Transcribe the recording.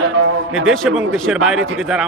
দেশ এবং দেশের বাইরে থেকে যারা।